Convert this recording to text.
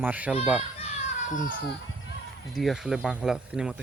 Martial বা kung fu দিয়ে আসলে বাংলা সিনেমাতে।